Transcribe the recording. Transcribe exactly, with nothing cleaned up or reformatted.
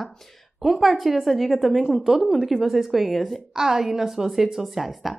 Compartilhe essa dica também com todo mundo que vocês conhecem aí nas suas redes sociais, tá?